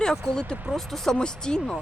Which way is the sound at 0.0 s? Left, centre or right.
Centre.